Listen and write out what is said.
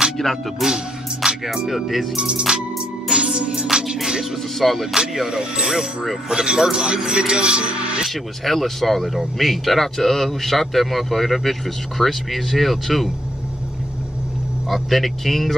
Let me get out the booth. Nigga, I feel dizzy. This was a solid video though, for real, for real. For the first music video, this shit was hella solid on me. Shout out to who shot that motherfucker. That bitch was crispy as hell too. Authentic Kings,